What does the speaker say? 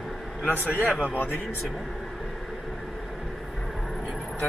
Là, ça y est, elle va avoir des lignes, c'est bon. Il y a plus de